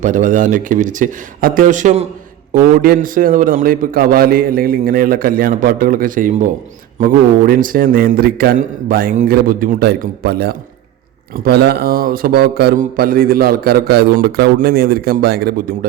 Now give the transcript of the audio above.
പരവതാനിയൊക്കെ വിരിച്ച് അത്യാവശ്യം ഓഡിയൻസ് എന്ന് പറയുന്നത് നമ്മളിപ്പോൾ കവാലി അല്ലെങ്കിൽ ഇങ്ങനെയുള്ള കല്യാണ പാട്ടുകളൊക്കെ ചെയ്യുമ്പോൾ നമുക്ക് ഓഡിയൻസിനെ നിയന്ത്രിക്കാൻ ഭയങ്കര ബുദ്ധിമുട്ടായിരിക്കും. പല പല സ്വഭാവക്കാരും പല രീതിയിലുള്ള ആൾക്കാരൊക്കെ ആയതുകൊണ്ട് ക്രൗഡിനെ നിയന്ത്രിക്കാൻ ഭയങ്കര ബുദ്ധിമുട്ടായിരിക്കും.